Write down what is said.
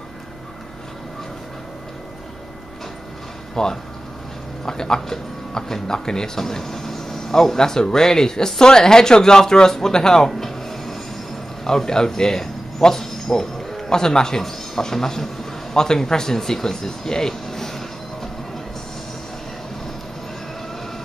What? I can hear something. Oh, that's a really... It's Sonic the Hedgehog's after us. What the hell? Oh dear. What? Whoa. Button mashing. Button mashing? Button pressing sequences. Yay.